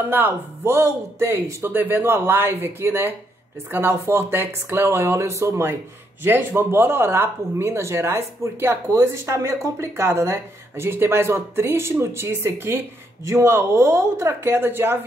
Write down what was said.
Canal, voltei, estou devendo uma live aqui, né? Esse canal Fortex, Cleo Loyola, eu sou mãe. Gente, vamos embora orar por Minas Gerais, porque a coisa está meio complicada, né? A gente tem mais uma triste notícia aqui de uma outra queda de avião.